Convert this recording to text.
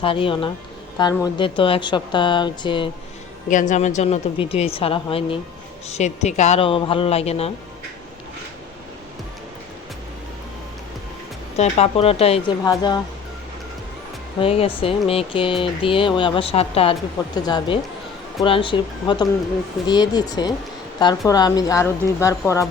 ছাড়িও না। তার মধ্যে তো এক সপ্তাহ যে গ্যাঞ্জামের জন্য তো ভিডিওই ছাড়া হয়নি, সে থেকে আরও ভালো লাগে না। তাই পাপড়াটা এই যে ভাজা হয়ে গেছে, মেয়েকে দিয়ে ওই আবার 7টা আরবি পড়তে যাবে। কোরআন শরীফ খতম দিয়ে দিচ্ছে, তারপর আমি আরও দুইবার পড়াবো।